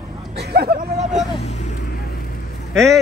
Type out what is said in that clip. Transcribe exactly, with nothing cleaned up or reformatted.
ए।